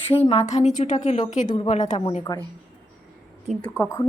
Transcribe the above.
সেই মাথা নিচুটাকে লোকে দুর্বলতা মনে করে, কিন্তু কখনো।